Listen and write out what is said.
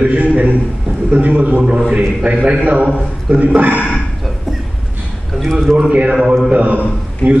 Television, then consumers would not care. Like right now, consumers don't care about news.